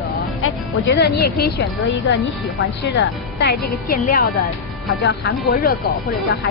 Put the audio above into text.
哎，我觉得你也可以选择一个你喜欢吃的带这个馅料的，好叫韩国热狗或者叫韩。